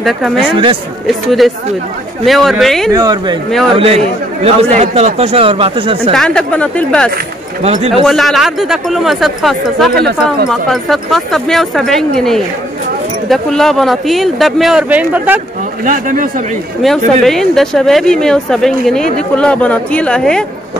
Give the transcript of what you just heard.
ده كمان أسود أسود. أسود أسود 140. 140. 140. لبس لحد 13 14 سنة. انت عندك بناطيل بس؟ بناطيل بس. هو اللي على العرض ده كله مقاسات خاصة صح؟ اللي كله مقاسات فاهم خاصة. مقاسات خاصة ب 170 جنيه. ده كلها بناطيل. ده ب 140 برضك؟ لا ده 170. 170. ده شبابي 170 جنيه. دي كلها بناطيل اهي.